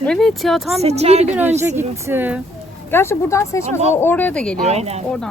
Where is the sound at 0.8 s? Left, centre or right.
Right.